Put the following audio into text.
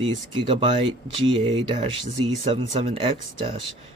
These Gigabyte GA-Z77X-